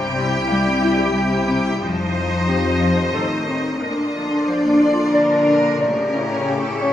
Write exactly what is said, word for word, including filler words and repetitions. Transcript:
(no speech)